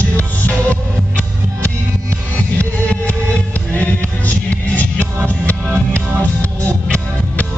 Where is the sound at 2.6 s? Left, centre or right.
Left.